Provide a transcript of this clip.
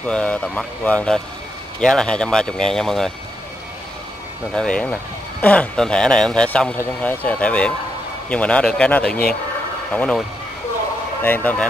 Tầm mắt quên thôi. Giá là 230.000 nha mọi người. Tôm thẻ biển nè. Tôm thẻ này tôm thẻ sông thôi chứ không phải thẻ biển. Nhưng mà nó được cái nó tự nhiên, không có nuôi. Đây tôm thẻ.